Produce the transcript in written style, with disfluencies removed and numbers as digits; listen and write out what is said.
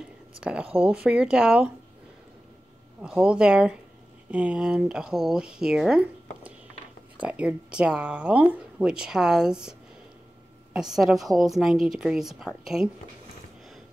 It's got a hole for your dowel, a hole there, and a hole here. You've got your dowel, which has a set of holes 90 degrees apart, okay?